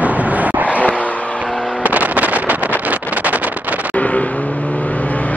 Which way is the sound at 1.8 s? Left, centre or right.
Right.